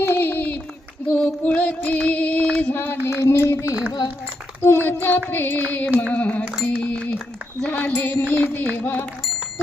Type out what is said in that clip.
गोकुळची झाले मी देवा तुमच्या प्रेमाची, झाले मी देवा.